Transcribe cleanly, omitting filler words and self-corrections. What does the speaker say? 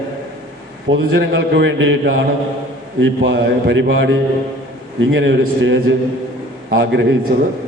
പൊതുജനങ്ങൾക്ക് വേണ്ടിയിട്ടാണ് ഈ പരിപാടി ഇങ്ങനെയൊരു സ്റ്റേജ് ആഗ്രഹിച്ചത്.